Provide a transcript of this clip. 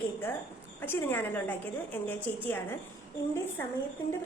Cake. പക്ഷേ ഇത് ഞാനല്ല ഉണ്ടാക്കിയത്, എന്റെ ചേച്ചിയാണ്. എന്റെ സമയത്തിന്റെ.